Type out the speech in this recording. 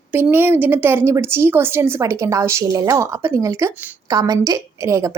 പിന്നെയും ഇതിനെ തിരഞ്ഞു പിടിച്ച് ഈ ക്വസ്റ്റ്യൻസ് പഠിക്കേണ്ട ആവശ്യമില്ലല്ലോ. അപ്പോൾ നിങ്ങൾക്ക് കമൻറ്റ് രേഖപ്പെടുത്താം.